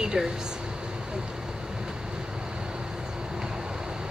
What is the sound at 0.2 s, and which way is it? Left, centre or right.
Speech, centre.